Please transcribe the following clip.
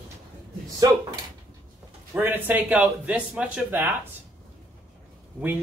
So we're going to take out this much of that. We